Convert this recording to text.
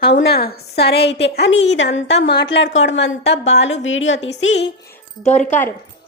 అవునా సరే అయితే అని ఇదంతా మాట్లాడుకోవడం అంతా బాలు వీడియో తీసి దొరికారు.